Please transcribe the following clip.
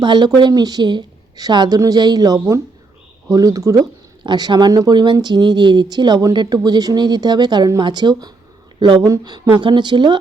ভালো করে মিশিয়ে স্বাদ অনুযায়ী লবণ, হলুদ গুঁড়ো আর সামান্য পরিমাণ চিনি দিয়ে দিচ্ছি। লবণটা একটু বুঝে শুনেই দিতে হবে, কারণ মাছেও লবণ মাখানো ছিল।